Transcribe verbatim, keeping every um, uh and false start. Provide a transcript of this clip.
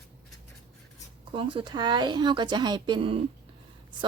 โค้งสุดท้ายเฮาก็จะให้เป็น